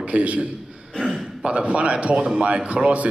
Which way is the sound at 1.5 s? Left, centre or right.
Right.